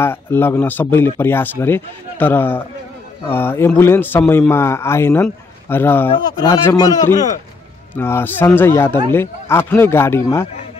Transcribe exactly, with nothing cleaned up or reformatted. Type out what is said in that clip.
लग्न सबैले प्रयास गरे, तर एम्बुलेन्स समयमा आएनन् र राज्यमन्त्री सञ्जय यादवले आफ्नै गाडीमा।